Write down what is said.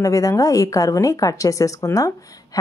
విధంగా ఈ కర్వ్ని కట్ చేసేసుకుందాం.